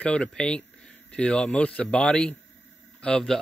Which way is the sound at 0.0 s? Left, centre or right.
Centre.